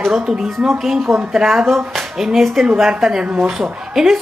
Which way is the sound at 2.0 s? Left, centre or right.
Centre.